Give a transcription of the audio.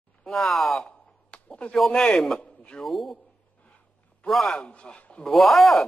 Now, what is your name, Jew? Brian, sir. Brian?